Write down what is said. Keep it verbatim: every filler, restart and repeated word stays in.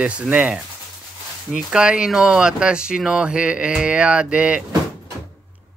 ですね、にかいの私の部屋で。